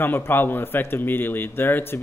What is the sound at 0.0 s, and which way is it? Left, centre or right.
A man's voice, left.